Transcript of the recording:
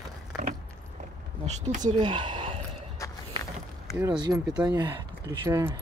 На штуцере. И разъем питания подключаем.